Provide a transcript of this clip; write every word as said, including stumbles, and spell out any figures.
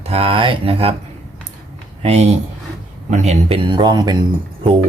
ท้ายนะครับ ให้ มันเห็นเป็นร่องเป็นรู